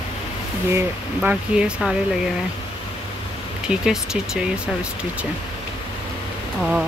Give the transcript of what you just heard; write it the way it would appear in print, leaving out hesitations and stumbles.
ये बाकी ये सारे लगे हुए हैं, ठीक है, स्टिच है, ये सब स्टिच है। और।